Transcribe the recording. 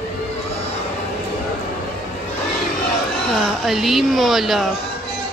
या अली मौला।